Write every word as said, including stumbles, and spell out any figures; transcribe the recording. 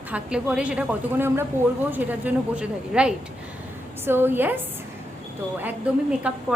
থাকলে পরে সেটা কতক্ষণে আমরা পরবো সেটার জন্য বসে থাকি, right? So yes, তো একদমই মেকআপ।